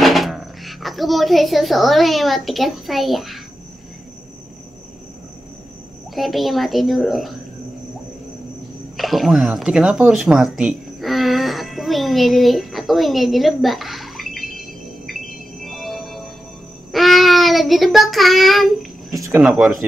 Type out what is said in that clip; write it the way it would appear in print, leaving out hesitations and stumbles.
Nah. Aku mau cari seseorang yang matikan saya. Saya ingin mati dulu. Kok mati? Kenapa harus mati? Aku ingin jadi lebah. Ah, jadi lebah kan? Terus kenapa harus